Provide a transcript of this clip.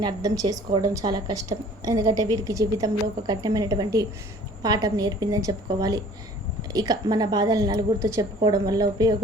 అర్థం చేసుకోవడం చాలా కష్టం. ఎందుకంటే వీరికి జీవితంలో ఒక కఠినమైనటువంటి పాఠం నేర్పిందని చెప్పుకోవాలి. ఇక మన బాధలు నలుగురితో చెప్పుకోవడం వల్ల ఉపయోగం.